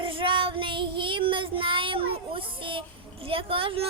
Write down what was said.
Державний гімн ми знаємо усі. Для кожного.